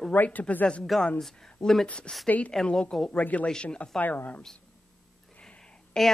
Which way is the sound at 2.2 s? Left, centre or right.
Left.